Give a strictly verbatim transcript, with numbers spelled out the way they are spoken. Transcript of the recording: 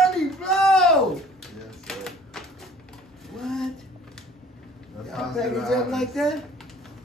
Money flow. Yes, sir. What? Y'all package up like that?